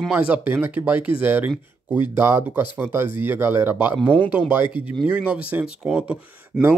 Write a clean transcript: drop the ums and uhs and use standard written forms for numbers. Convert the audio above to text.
Mais a pena que bike zero, hein? Cuidado com as fantasias, galera. Monta um bike de 1.900 conto, não.